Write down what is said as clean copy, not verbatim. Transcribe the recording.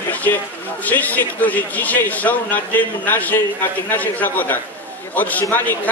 Żebyście wszyscy, którzy dzisiaj są na tych naszych zawodach, otrzymali.